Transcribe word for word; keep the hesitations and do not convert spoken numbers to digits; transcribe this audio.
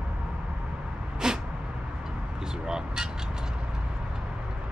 Piece of rock.